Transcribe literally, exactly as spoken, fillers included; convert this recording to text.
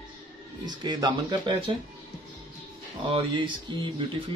इसके दामन का पैच है और ये इसकी ब्यूटीफुल।